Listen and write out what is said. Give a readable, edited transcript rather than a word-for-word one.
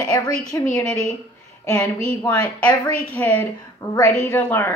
Every community, and we want every kid ready to learn.